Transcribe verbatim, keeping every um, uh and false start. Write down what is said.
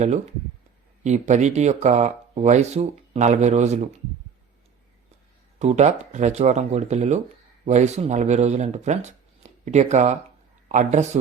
ఈ పదిటి యొక్క వయసు నలభై రోజులు. టూ టాప్ రెచ్చవాటం కోడి పిల్లలు, వయసు నలభై రోజులు అంటే ఫ్రెండ్స్. వీటి యొక్క అడ్రస్.